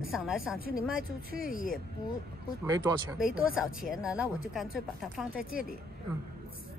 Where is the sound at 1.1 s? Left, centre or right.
Left.